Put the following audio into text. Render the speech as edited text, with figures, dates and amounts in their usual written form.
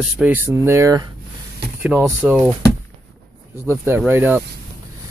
Space in there. You can also just lift that right up.